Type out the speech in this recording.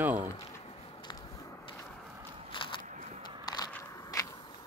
No.